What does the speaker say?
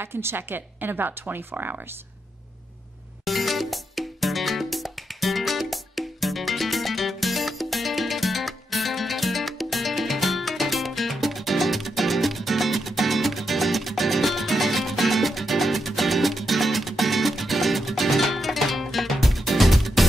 And check it in about 24 hours.